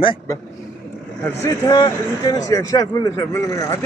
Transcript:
هزيتها ال mécanicien شاف منه شاف منه.